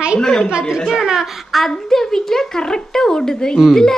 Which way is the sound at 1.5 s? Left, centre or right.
Centre.